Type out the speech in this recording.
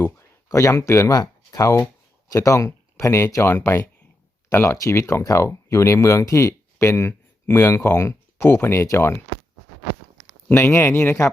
ก็ย้ำเตือนว่าเขาจะต้องพเนจรไป ตลอดชีวิตของเขาอยู่ในเมืองที่เป็นเมืองของผู้พเนจร ในแง่นี้นะครับ